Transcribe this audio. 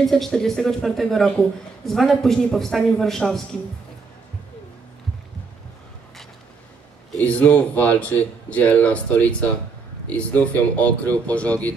1944 roku, zwane później Powstaniem Warszawskim. I znów walczy dzielna stolica, i znów ją okrył pożogi.